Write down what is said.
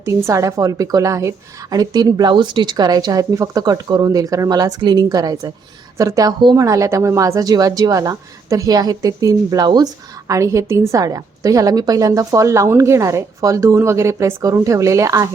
तीन साड्या फॉल पिकोला आहेत आणि तीन ब्लाऊज स्टिच करायचे आहेत. मी फक्त कट करून देईल, कारण मला आज क्लिनिंग करायचं आहे. तर त्या हो म्हणाल्या, त्यामुळे माझा जीवात जीव आला. तर हे आहेत ते तीन ब्लाऊज आणि हे तीन साड्या. तर ह्याला मी पहिल्यांदा फॉल लावून घेणार आहे. फॉल धुवून वगैरे प्रेस करून ठेवलेले आहे.